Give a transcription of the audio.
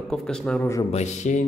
Парковка снаружи, бассейн.